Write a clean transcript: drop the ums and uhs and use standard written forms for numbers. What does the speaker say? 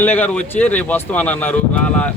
MLA గారు వచ్చి రేపు వస్తామని అన్నారు, రాలా.